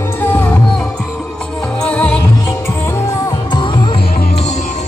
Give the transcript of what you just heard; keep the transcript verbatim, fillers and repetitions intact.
Jadi kelabu.